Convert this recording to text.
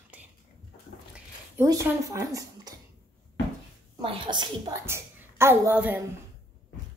You're always trying to find something. My husky butt. I love him.